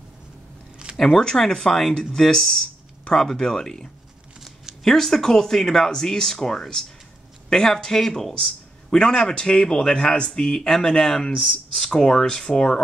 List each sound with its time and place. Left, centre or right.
0.9 s speech: centre